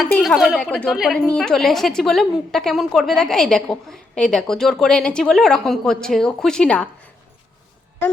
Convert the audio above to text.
হবে। দেখো জোর করে নিয়ে চলে এসেছি বলে মুখটা কেমন করবে দেখো, এই দেখো, এই দেখো, জোর করে এনেছি বলে ওরকম করছে, ও খুশি না।